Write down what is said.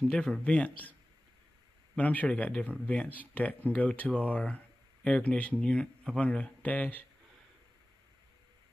Some different vents, but I'm sure they got different vents that can go to our air conditioning unit up under the dash.